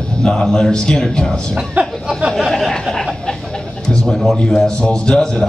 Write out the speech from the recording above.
non-Lynyrd Skynyrd concert. Because when one of you assholes does it,